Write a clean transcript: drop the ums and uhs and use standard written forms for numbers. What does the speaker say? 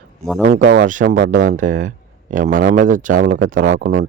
మనం ఇంకా వర్షం పడ్డదంటే ఇక మనమైతే చేపలకైతే రాకుండా.